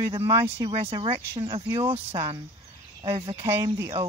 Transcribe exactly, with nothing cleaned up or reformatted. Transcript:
The mighty resurrection of your Son, overcame the old.